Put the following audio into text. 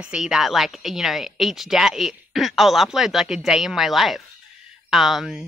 See that, like, you know, each day I'll upload like a day in my life.